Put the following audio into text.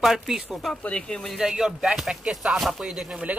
पर piece photo आपको देखने को मिल जाएगी और बैक पैक के साथ आपको ये देखने को मिलेगा।